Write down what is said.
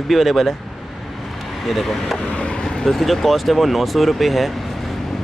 भी अवेलेबल है, ये देखो। तो इसकी जो कॉस्ट है वो 900 रुपये है।